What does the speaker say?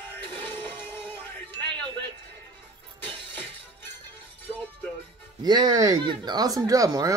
Nailed it. Job's done. Yay! Awesome job, Mario.